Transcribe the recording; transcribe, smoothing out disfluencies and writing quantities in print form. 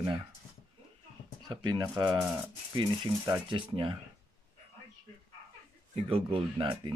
Na sa pinaka finishing touches niya, i-go gold natin.